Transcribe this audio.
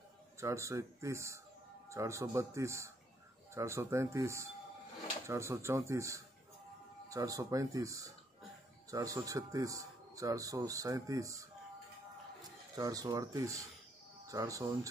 431, 432, 433, 434, 435, 436, 437, 438, 449।